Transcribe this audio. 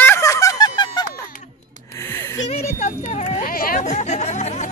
She made it come to her.